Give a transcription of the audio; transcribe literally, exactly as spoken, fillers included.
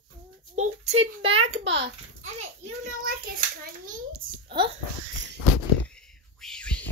Molten magma. I mean, you know what this card means? Huh?